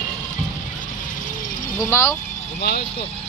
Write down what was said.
घुमाओ। घुमाओ इसको।